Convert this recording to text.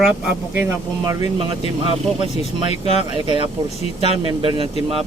Rap, Apo Ken, Apo Marvin, mga Team Apo, kay Sis Maika, kay Apo Rosita, member ng Team Apo.